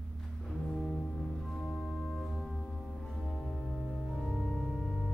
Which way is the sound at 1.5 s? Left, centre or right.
Centre.